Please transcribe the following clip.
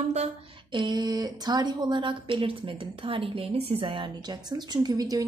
Da tarih olarak belirtmedim. Tarihlerini siz ayarlayacaksınız. Çünkü videoyu